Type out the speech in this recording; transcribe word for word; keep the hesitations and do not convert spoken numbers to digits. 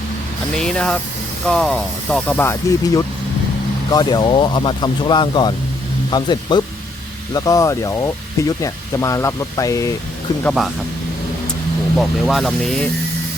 อันนี้นะครับก็ต่อกระบะที่พิยุทธ ก็เดี๋ยวเอามาทำช่วงล่างก่อนทำเสร็จปุ๊บ แล้วก็เดี๋ยวพิยุทธเนี่ยจะมารับรถไปขึ้นกระบะครับ โหบอกเลยว่าลำนี้